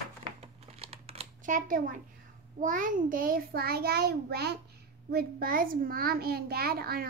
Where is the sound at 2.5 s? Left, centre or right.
Right.